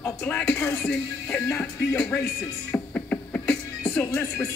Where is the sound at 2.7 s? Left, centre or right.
Left.